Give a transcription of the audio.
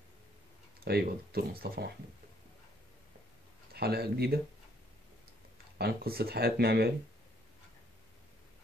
أيوة، دكتور مصطفى محمود. حلقة جديدة عن قصة حياة معماري.